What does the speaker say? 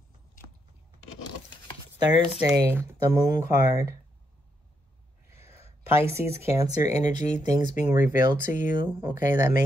Thursday, the Moon card. Pisces, Cancer energy, things being revealed to you, okay, that may